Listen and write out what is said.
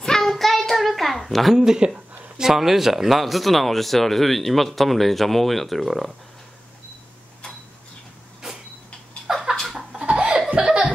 3回取るから。なんでや。3連射な、ずっと長押ししてられる。今多分連射モードになってるから。